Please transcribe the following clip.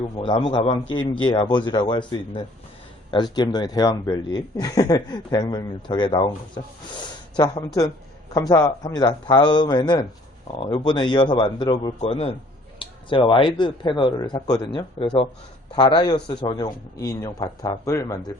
뭐 나무 가방 게임기의 아버지라고 할 수 있는 야집겜동의 대왕별님, 대왕별님 덕에 나온 거죠. 자, 아무튼 감사합니다. 다음에는 요번에 이어서 만들어 볼 거는 제가 와이드 패널을 샀거든요. 그래서 다라이어스 전용 2인용 바탑을 만들.